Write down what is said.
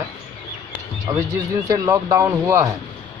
अभी जिस दिन से लॉकडाउन हुआ है।